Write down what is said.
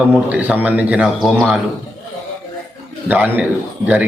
మూర్తికి సంబంధించిన హోమాలు దాన్ని జరిగి.